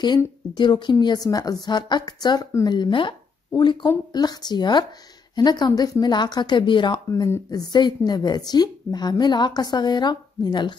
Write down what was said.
ديروا كمية ماء الزهر أكثر من الماء ولكم الاختيار. هنا كنضيف ملعقة كبيرة من الزيت النباتي مع ملعقة صغيرة من.